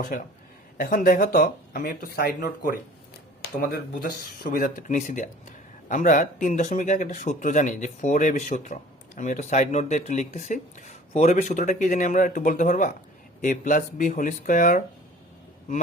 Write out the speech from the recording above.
বসালাম। এখন দেখো তো, আমি একটু সাইড নোট করি তোমাদের বোঝার সুবিধার্থে, একটু নিচে দেয়া। আমরা 3.1 একটা সূত্র জানি যে 4ab সূত্র। আমি একটু সাইড নোট দিয়ে একটু লিখতেছি। 4ab সূত্রটা কি জানি আমরা, একটু বলতে পারবা? A plus B whole square।